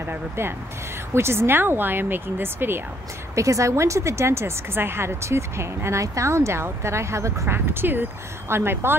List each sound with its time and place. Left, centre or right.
0.0 s speech: right
3.3 s speech: right